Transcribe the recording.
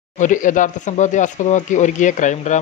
ഒരു യഥാർത്ഥ സംഭവത്തെ ആസ്പദമാക്കി ഒരുക്കിയ ക്രൈം ഡ്രാമ.